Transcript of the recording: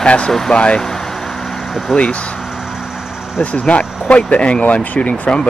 Hassled by the police. This is not quite the angle I'm shooting from,